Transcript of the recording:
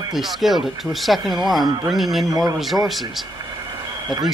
Scaled it to a second alarm, bringing in more resources. At least.